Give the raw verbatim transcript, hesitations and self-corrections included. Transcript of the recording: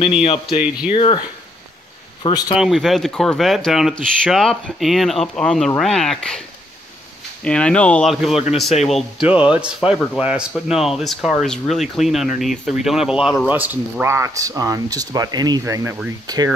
Mini update here. First time we've had the Corvette down at the shop and up on the rack. And I know a lot of people are gonna say, well, duh, it's fiberglass, but no, this car is really clean underneath. We don't have a lot of rust and rot on just about anything that we care.